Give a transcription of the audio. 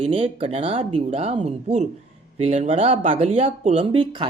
લઈને કડાણા, દીવડા, મુનપુર, વિલનવાડા, બાગલિયા, કોલંબી.